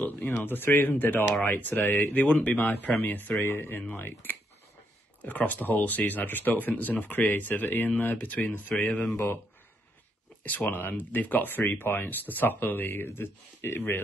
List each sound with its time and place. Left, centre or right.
0.4 s speech: left
2.1 s speech: left
10.4 s speech: left